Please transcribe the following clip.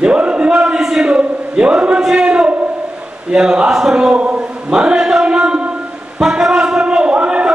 ఎవరు దివాళా తీసిండ్రు, ఎవరు మంచి లేరు? ఇలా రాష్ట్రంలో మనం ఎట్లా ఉన్నాం, పక్క రాష్ట్రంలో వాళ్ళు ఎట్లా?